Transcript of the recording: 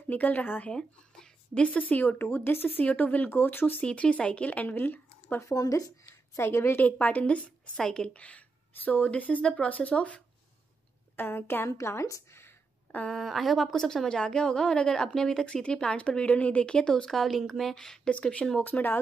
निकल रहा है, this CO2 will go through C3 cycle and will perform this cycle, will take part in this cycle. So this is the process of CAM plants. I hope आपको सब समझ आ गया होगा, और अगर आपने अभी तक C3 plants पर वीडियो नहीं देखी है तो उसका लिंक मैं डिस्क्रिप्शन बॉक्स में डाल।